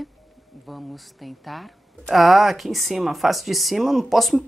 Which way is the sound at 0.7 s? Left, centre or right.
Centre.